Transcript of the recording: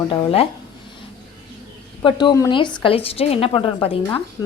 டவில். இப்போ 2 மினிட்ஸ் கழிச்சிட்டு என்ன பண்ணுறோன்னு பார்த்தீங்கன்னா,